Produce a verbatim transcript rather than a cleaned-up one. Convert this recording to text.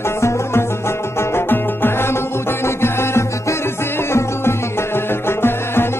ما مغدن قالت ترزنت.